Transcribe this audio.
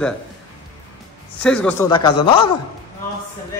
Vocês gostou da casa nova? Nossa, velho.